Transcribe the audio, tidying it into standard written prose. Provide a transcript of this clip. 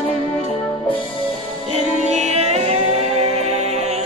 In the end.